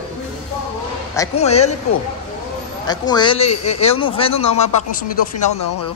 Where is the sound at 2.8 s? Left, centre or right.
Centre.